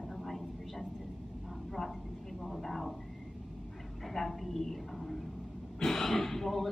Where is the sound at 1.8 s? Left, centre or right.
Centre.